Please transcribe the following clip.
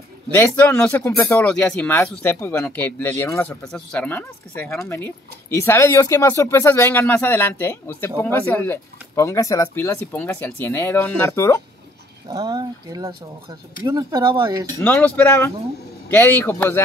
De esto no se cumple todos los días y más usted, pues bueno, que le dieron la sorpresa a sus hermanas que se dejaron venir. Y sabe Dios que más sorpresas vengan más adelante, ¿eh? Usted póngase las pilas y póngase al 100, ¿eh, don Arturo? Ah, que las hojas. Yo no esperaba eso. ¿No lo esperaba? No. ¿Qué dijo? Pues